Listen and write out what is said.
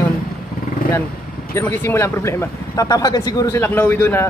Yan. Diyan magsisimula ang problema. Tatawagan siguro sila Chloe doon na.